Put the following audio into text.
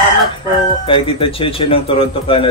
Salamat po. Kay Tita Cheche ng Toronto, Canada.